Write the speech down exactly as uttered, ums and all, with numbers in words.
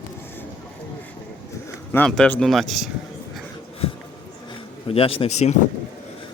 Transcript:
Нам теж донатять. Вдячний всім.